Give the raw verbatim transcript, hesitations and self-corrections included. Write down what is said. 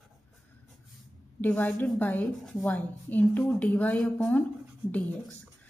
Divided by y into dy upon dx.